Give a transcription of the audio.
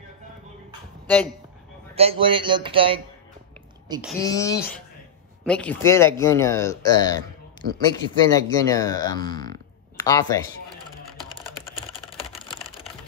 That's what it looks like. The keys make you feel like you're in a office.